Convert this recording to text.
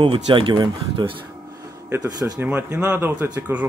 Вытягиваем, то есть это все снимать не надо, вот эти кожуха.